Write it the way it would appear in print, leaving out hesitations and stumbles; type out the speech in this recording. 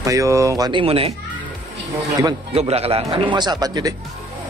Mayong kuan, imo na eh. Iban, gobra ka lang. Anong mga sapat yun eh?